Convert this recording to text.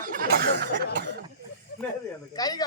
கை.